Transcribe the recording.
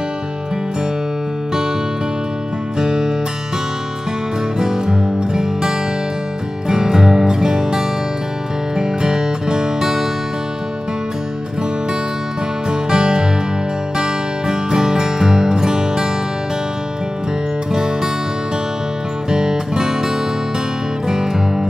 (no speech)